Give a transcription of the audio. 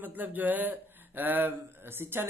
मतलब जो है शिक्षा।